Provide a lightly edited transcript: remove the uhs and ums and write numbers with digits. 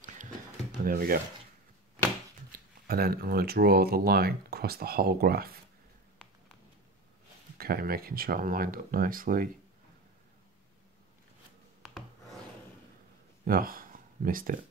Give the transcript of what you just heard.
And there we go. And then I'm going to draw the line across the whole graph. Okay, making sure I'm lined up nicely. Oh, missed it.